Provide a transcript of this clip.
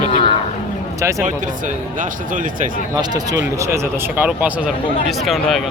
চাইছেন কত? লাস্টে 40 চাইছে। লাস্টে 40। এই যে দর্শক, আরো 5,000 কম ডিসকাউন্ট হয়ে গেল।